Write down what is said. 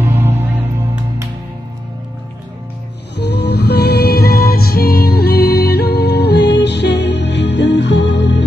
无悔的情侣路，为谁等候？